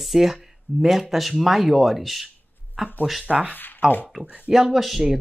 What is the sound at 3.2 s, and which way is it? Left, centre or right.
Speech, right.